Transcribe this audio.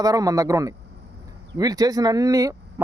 ఆధారాలు మన దగ్గర ఉన్నాయి. వీళ్ళు చేసిన అన్ని.